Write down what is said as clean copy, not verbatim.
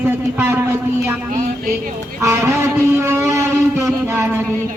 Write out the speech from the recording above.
सती पार्वती अंबिके, आरती ओवाळी ते ज्ञानदीप.